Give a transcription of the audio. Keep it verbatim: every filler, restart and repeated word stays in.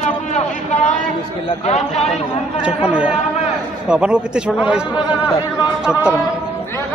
इसके लग गया छप्पन हजार। छप्पन हज़ार। तो अपन को कितने छोड़ना भाई इसको? सत्तर। सत्तर में।